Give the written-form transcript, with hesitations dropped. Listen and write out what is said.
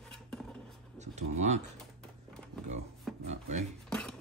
So to unlock, go that way.